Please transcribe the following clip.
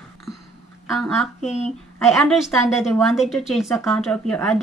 Ang aking, I understand that you wanted to change the country of your address.